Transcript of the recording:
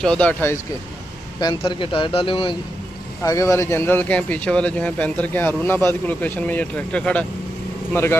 1428 के पैंथर के टायर डाले हुए हैं जी। आगे वाले जनरल के हैं, पीछे वाले जो हैं पैंथर के हैं। हारूनाबाद की लोकेशन में ये ट्रैक्टर खड़ा है। मरगा।